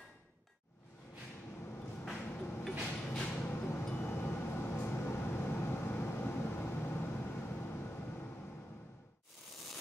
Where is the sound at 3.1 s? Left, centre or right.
Left.